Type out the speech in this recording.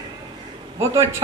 वो तो अच्छा।